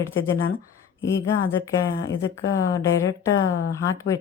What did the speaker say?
ಇಡ್ತಿದ್ದೆ ನಾನು. ಈಗ ಇದಕ್ಕೆ ಡೈರೆಕ್ಟ್ ಹಾಕಿಬಿಟ್ಟು.